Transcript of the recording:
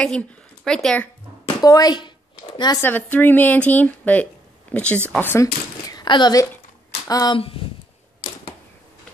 Team right there. Boy, now I have a three-man team, but which is awesome. I love it.